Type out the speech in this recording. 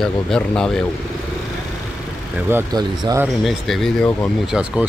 Bernabéu. Me voy a actualizar en este vídeo con muchas cosas.